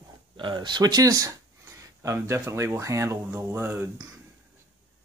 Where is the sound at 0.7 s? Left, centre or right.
Right.